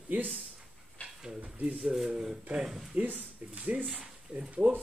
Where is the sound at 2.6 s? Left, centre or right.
Centre.